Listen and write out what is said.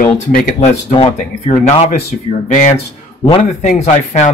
To make it less daunting. If you're a novice, if you're advanced, one of the things I found